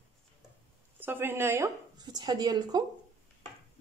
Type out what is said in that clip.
صافي هنايا الفتحة ديالكم.